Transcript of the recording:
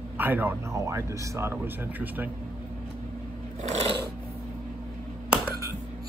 I don't know. I just thought it was interesting.